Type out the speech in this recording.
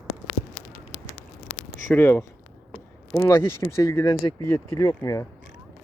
Şuraya bak. Bununla hiç kimse ilgilenecek bir yetkili yok mu ya?